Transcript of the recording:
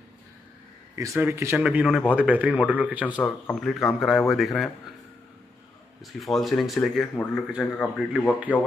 इसमें भी किचन में भी इन्होंने बहुत ही बेहतरीन मॉड्यूलर किचन का कंप्लीट काम कराया हुआ है, देख रहे हैं। इसकी फॉल सीलिंग से लेके मॉड्यूलर किचन का कम्प्लीटली वर्क किया हुआ।